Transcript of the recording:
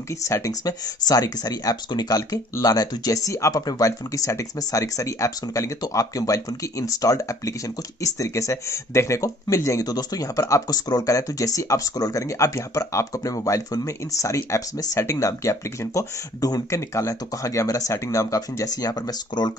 की सेटिंग्स में सारी की सारी ऐप्स को निकाल के लाना है। तो जैसे ही आप अपने मोबाइल फोन की सेटिंग्स में सारी की सारी ऐप्स को निकालेंगे तो आपके मोबाइल फोन की इंस्टॉल्ड एप्लीकेशन कुछ इस तरीके से देखने को मिल जाएंगी। तो दोस्तों यहाँ पर आपको स्क्रॉल करना है। तो जैसे ही आप स्क्रॉल करेंगे अब यहाँ पर आपको अपने मोबाइल फोन में इन सारी ऐप्स में सेटिंग नाम की एप्लीकेशन को ढूंढ के निकालना है। तो कहाँ गया मेरा सेटिंग नाम का ऑप्शन? जैसे यहाँ पर मैं स्क्रॉल